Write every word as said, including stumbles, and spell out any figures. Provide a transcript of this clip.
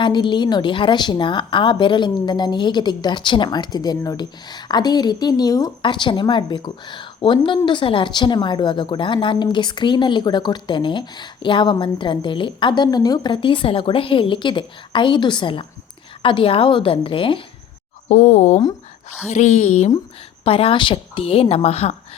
ನಾನಿಲ್ಲಿ ನೋಡಿ ಅರಶಿನ ಆ ಬೆರಳಿನಿಂದ ನಾನು ಹೇಗೆ ತೆಗೆದು ಅರ್ಚನೆ ಮಾಡ್ತಿದ್ದೇನೆ ನೋಡಿ, ಅದೇ ರೀತಿ ನೀವು ಅರ್ಚನೆ ಮಾಡಬೇಕು. ಒಂದೊಂದು ಸಲ ಅರ್ಚನೆ ಮಾಡುವಾಗ ಕೂಡ ನಾನು ನಿಮಗೆ ಸ್ಕ್ರೀನಲ್ಲಿ ಕೂಡ ಕೊಡ್ತೇನೆ ಯಾವ ಮಂತ್ರ ಅಂತೇಳಿ, ಅದನ್ನು ನೀವು ಪ್ರತಿ ಸಲ ಕೂಡ ಹೇಳಲಿಕ್ಕಿದೆ ಐದು ಸಲ. ಅದು ಯಾವುದಂದರೆ ಓಂ ಹ್ರೀಂ ಪರಾಶಕ್ತಿಯೇ ನಮಃ.